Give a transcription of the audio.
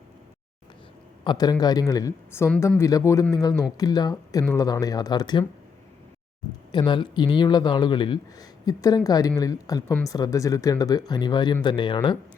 അത്തരം കാര്യങ്ങളിൽ സ്വന്തം വില പോലും നിങ്ങൾ നോക്കില്ല എന്നുള്ളതാണ് യാഥാർത്ഥ്യം. എന്നാൽ ഇനിയുള്ള നാളുകളിൽ ഇത്തരം കാര്യങ്ങളിൽ അല്പം ശ്രദ്ധ ചെലുത്തേണ്ടത് അനിവാര്യം തന്നെയാണ്.